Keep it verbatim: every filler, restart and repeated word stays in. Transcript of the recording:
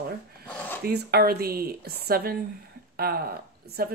These are the seven, uh, seven.